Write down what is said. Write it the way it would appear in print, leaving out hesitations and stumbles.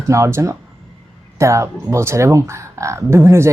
নেওয়ার জন্য তারা বলছেন এবং বিভিন্ন জায়গায়।